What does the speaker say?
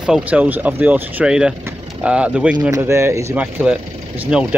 Photos of the Autotrader. The wing runner there is immaculate. There's no